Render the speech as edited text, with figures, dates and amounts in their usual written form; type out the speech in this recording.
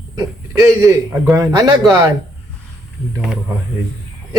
এই যে। আগান। আনা গান। ডাঙর হ্যাঁ, এই।